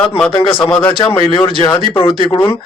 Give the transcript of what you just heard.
मातंग समाजाच्या महिलेवर जिहादी प्रवृत्तीकडून.